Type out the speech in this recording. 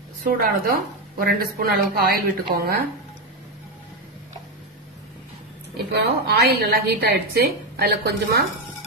சூடானதும் ஒரு 2 ஸ்பூன் அளவுக்கு ஆயில் விட்டுக்கோங்க. இப்போ ஆயில் நல்லா ஹீட் ஆயிடுச்சு. அதுல கொஞ்சமா